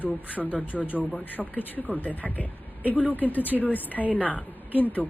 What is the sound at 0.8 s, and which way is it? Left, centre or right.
A woman's voice, left.